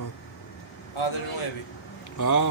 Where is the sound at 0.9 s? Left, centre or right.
Left.